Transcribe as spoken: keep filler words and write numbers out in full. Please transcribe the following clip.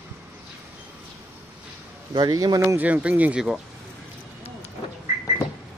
ꯒꯥꯔꯤꯒꯤ ꯃꯅꯨꯡꯁꯦ ꯑꯃꯨꯛꯇꯪ ꯌꯦꯡꯁꯤꯀꯣ।